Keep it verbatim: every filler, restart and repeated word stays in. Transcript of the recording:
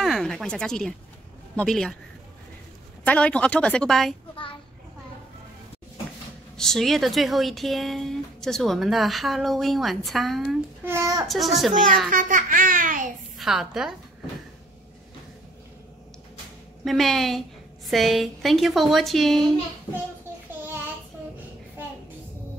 来逛一下家具店，Mobilia。再来同 October say goodbye。十月的最后一天，这是我们的 Halloween 晚餐。这是什么呀？它的 eyes。好的，妹妹，say thank you for watching。 Thank you for watching.